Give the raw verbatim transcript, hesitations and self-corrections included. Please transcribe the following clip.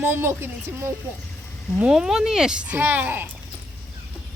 মোমো কিনেছি, মোমো। মোমো নিয়ে এসছে? হ্যাঁ।